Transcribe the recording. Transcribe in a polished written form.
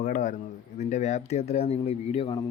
അപകടമായിരുന്നത്. ഇതിന്റെ വ്യാപ്തി എത്രയാണെന്ന് നിങ്ങൾ ഈ വീഡിയോ കാണുമ്പോൾ.